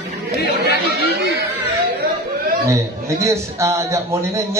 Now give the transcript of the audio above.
Nih, niki ajak munine.